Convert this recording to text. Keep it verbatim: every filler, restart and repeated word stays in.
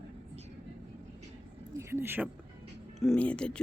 এখানে সব মেয়েদের।